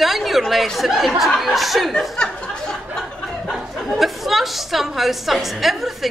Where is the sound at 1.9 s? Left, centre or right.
Centre.